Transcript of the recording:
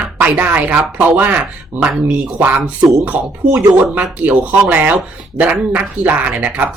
ไปได้ครับ เพราะว่ามันมีความสูงของผู้โยนมาเกี่ยวข้องแล้ว ดังนั้นนักกีฬาเนี่ยนะครับ